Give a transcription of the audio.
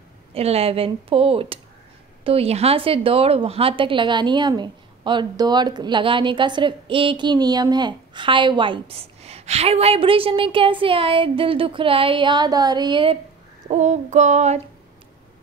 11 port. तो यहाँ से दौड़ वहाँ तक लगानी है हमें, और दौड़ लगाने का सिर्फ एक ही नियम है, high vibes. High vibration में कैसे आए? दिल दुख रहा है, याद आ रही है, ओ गॉड।